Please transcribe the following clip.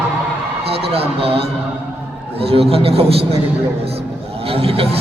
Hard를 한번 아주 강력하고 신나게 불러봤습니다.